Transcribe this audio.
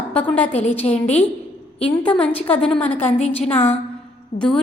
తప్పకుండా తెలియచేయండి. ఇంత మంచి కథను మనకు అందించిన.